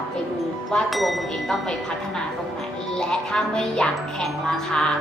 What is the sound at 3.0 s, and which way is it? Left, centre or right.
A woman's voice, centre.